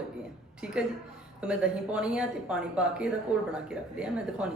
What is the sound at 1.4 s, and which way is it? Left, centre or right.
Speech, centre.